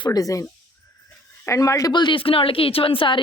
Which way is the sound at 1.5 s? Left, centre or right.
Left.